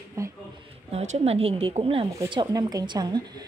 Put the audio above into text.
Đây. Đó, trước màn hình thì cũng là một cái chậu 5 cánh trắng.